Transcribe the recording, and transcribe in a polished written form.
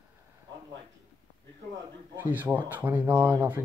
He's what, 29? I think.